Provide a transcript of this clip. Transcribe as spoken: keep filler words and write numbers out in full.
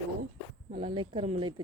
हो, मला लय करमलं इथं.